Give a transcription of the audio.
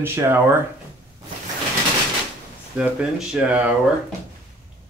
Shower. Step in shower.